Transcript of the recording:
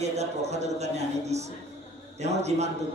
এটা প্ৰসাদৰ কাৰণে আনি দিছে। তেওঁৰ যিমানটো।